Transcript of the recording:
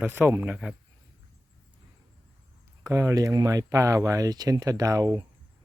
ผสมนะครับ ก็เลี้ยงไม้ป่าไว้เช่นสะเดา